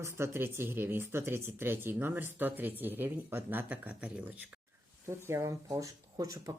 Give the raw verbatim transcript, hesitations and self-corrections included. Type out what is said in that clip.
сто тридцять гривень, сто тридцять третій номер, сто тридцять гривень одна така тарілочка. Тут я вам хочу показати.